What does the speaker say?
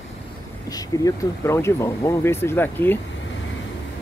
Escrito para onde vão. Vamos ver esses daqui.